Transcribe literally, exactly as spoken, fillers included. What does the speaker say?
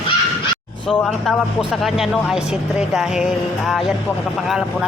So ang tawag po sa kanya, no, ay C three dahil uh, yan po ang ipapangalan po natin.